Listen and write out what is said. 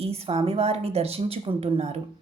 ఈ స్వామివారిని దర్శించుకుంటున్నారు.